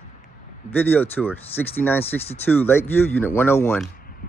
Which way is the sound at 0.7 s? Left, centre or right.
Centre.